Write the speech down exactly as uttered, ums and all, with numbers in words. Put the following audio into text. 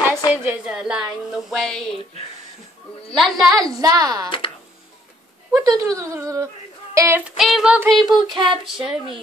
Passengers along the way. La la la. If evil people capture me.